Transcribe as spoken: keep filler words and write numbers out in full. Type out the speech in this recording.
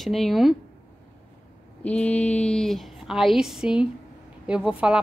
Nenhum. E aí sim eu vou falar.